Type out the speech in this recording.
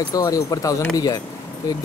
तो और ये ऊपर 1000 भी गया है। तो।